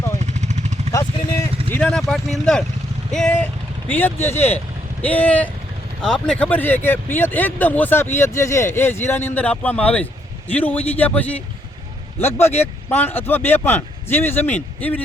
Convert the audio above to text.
ખાસ કરીને જીરાના પાકની અંદર એ પિયત જે છે એ આપને ખબર છે કે પિયત એકદમ ઓછા પિયત જે છે એ જીરાની અંદર આપવામાં આવે છે. જીરું ઉગી ગયા પછી લગભગ એક પાણ અથવા બે પાણ જેવી જમીન એવી.